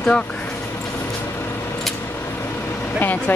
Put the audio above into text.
Dak. En twee.